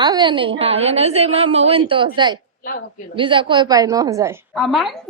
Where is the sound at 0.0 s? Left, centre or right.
Centre.